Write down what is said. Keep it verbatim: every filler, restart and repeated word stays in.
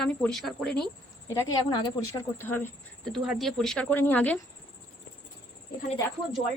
আমি পরিষ্কার করে নিই, এটাকে এখন আগে পরিষ্কার করতে হবে। তো দু হাত দিয়ে পরিষ্কার করে নিই আগে। এখানে দেখো জল।